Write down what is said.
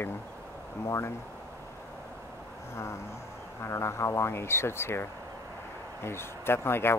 In the morning. I don't know how long he sits here. He's definitely got